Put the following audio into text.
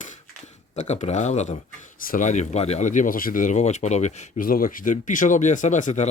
Taka prawda, tam sranie w banie, ale nie ma co się denerwować, panowie. Już znowu jakiś pisze do mnie SMS-y teraz.